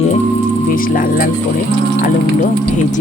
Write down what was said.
বেশ লাল লাল করে আলুগুলো ভেজে।